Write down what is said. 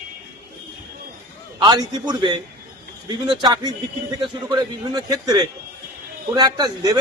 আর ইতিপূর্বে বিভিন্ন চাকরি বিক্রি থেকে শুরু করে বিভিন্ন ক্ষেত্রে কোনো একটা লেভেল।